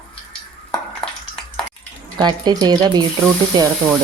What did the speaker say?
Cut ചെയ്ത beetroot ചേർത്ത് കൊടുക്കുക.